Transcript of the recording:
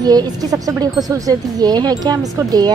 ये इसकी सबसे बड़ी खसूसियत ये है कि हम इसको डे।